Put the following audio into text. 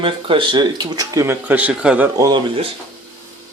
Yemek kaşığı, 2,5 yemek kaşığı kadar olabilir.